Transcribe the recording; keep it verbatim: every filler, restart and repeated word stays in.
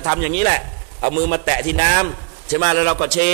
ทำอย่างนี้แหละเอามือมาแตะที่น้ำใช่ไหมแล้วเราก็เช